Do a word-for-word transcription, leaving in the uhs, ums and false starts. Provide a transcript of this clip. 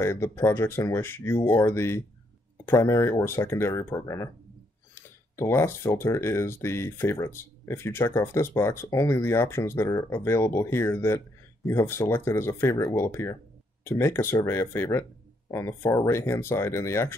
The projects in which you are the primary or secondary programmer. The last filter is the favorites. If you check off this box, only the options that are available here that you have selected as a favorite will appear. To make a survey a favorite, on the far right hand side in the action